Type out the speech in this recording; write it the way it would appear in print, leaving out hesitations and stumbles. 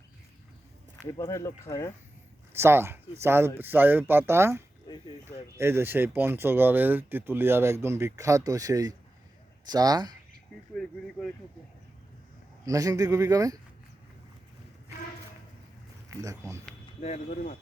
এই পাতায় লোক খায়, হ্যাঁ? চায়ের পাতা। এই যে সেই পঞ্চগড়ের তেঁতুলিয়ার একদম বিখ্যাত সেই চা। মেশিন দিয়ে গুবি কবে দেখুন।